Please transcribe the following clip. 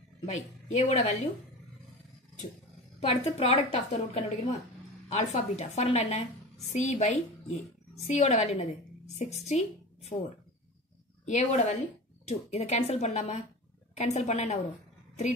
By ஏவோட value 2. இப்போ அடுத்து product of the root கண்டுபிடிக்கணுமா? Alpha beta formula என்ன? C by A. சியோட வேல்யூ என்னது? 64. ஏவோட வேல்யூ 2. இதை கேன்சல் பண்ணலாமா? கேன்சல் பண்ணால் என்ன வரும்? 3.